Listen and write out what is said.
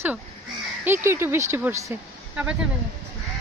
একটু একটু বৃষ্টি পড়ছে, আবার থেমে যাচ্ছে।